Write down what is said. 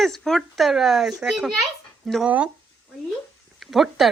ভর্তা রাইস এখন। নো, ভর্তা।